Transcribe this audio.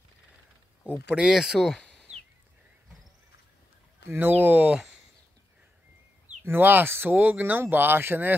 O preço no açougue não baixa, né?